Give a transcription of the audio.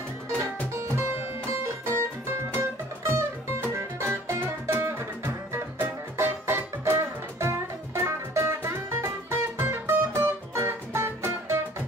(no speech)